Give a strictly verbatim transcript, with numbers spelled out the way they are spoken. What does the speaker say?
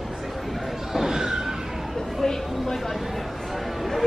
Wait, oh my god.